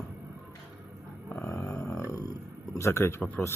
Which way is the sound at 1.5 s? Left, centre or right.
Left.